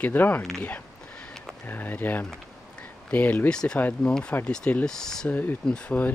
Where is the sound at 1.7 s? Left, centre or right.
Left.